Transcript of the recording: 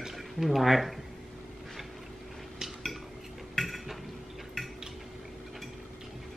Right.